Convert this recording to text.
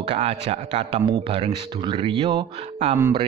Kaajak katemu bareng sedulur liya amrih.